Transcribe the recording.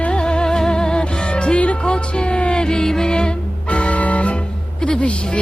Tylko ciebie i mnie. Gdybyś